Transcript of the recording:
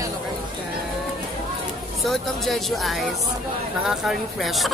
So itong Jeju Ice, nakaka-refresh.